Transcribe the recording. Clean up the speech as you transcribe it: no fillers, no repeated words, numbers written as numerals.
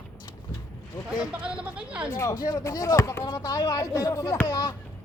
Okay. Baka na naman kanyan. 2-0, 2-0. Baka naman tayo ha. Hindi tayo pumatay ha.